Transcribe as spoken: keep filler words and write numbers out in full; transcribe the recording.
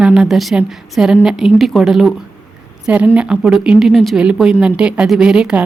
నాన్న దర్శన్, శరణ్య ఇంటి కోడలు. శరణ్య అప్పుడు ఇంటి నుంచి వెళ్ళిపోయిందంటే అది వేరే కారణం.